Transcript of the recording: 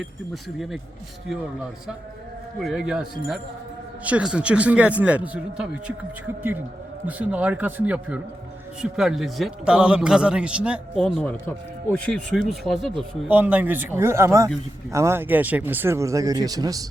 Etli mısır yemek istiyorlarsa buraya gelsinler. Çıksın çıksın gelsinler. Mısırın tabii çıkıp çıkıp gelin. Mısırın harikasını yapıyorum. Süper lezzet. 10 numara. Dalalım kazanın içine. 10 numara tabii. O şey suyumuz fazla da suyu. Ondan gözükmüyor Tabii gözükmüyor. ama gerçek mısır burada görüyorsunuz.